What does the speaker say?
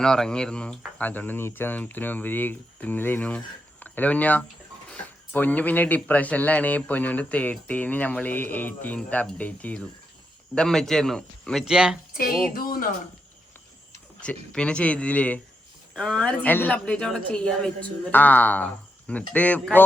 ഞാൻ ഉറങ്ങിയിരുന്നു, അതുകൊണ്ട് നീച്ച മുമ്പ് തിന്നില്ലേനു. അല്ല പൊന്നോ, പൊന്നു പിന്നെ ഡിപ്രഷനിലാണ്. പൊന്നുവിന്റെ 13 നമ്മൾ 18th update ചെയ്തു. ഇതമ്മച്ചായിരുന്നു മെച്ചിയാ. ചെയ്തു. പിന്നെ ചെയ്തില്ലേ? ആര് ചെയ്തില്ല, അപ്ഡേറ്റ് അവിടെ ചെയ്യാൻ വെച്ചു. ആ, എന്നിട്ട്.